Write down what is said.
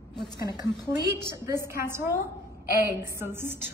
What's gonna complete this casserole? Eggs. So this is